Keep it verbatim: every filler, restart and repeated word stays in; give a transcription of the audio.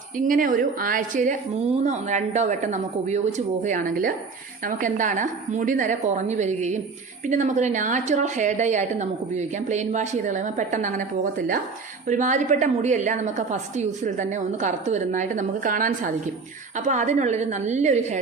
ഇങ്ങനെ ഒരു ആഴ്ചയിൽ മൂന്നോ രണ്ടോ വട്ടം നമുക്ക് ഉപയോഗിച്ച് പോവുകയാണെങ്കിൽ നമുക്കെന്താണ്, മുടി നര കുറഞ്ഞു വരികയും പിന്നെ നമുക്കൊരു natural hair dye ആയിട്ട് നമുക്ക് ഉപയോഗിക്കാം. പ്ലെയിൻ വാഷ് ചെയ്ത് കളയുമ്പോൾ പെട്ടെന്ന് അങ്ങനെ പോകത്തില്ല. ഒരുമാതിരിപ്പെട്ട മുടിയെല്ലാം നമുക്ക് ഫസ്റ്റ് യൂസിൽ തന്നെ ഒന്ന് കറുത്ത് വരുന്നതായിട്ട് നമുക്ക് കാണാൻ സാധിക്കും. അപ്പോൾ അതിനുള്ളൊരു നല്ലൊരു ഹെയർ.